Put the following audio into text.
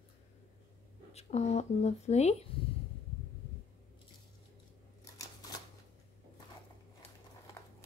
which are lovely.